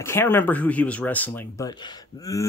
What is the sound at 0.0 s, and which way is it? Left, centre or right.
Speech, centre.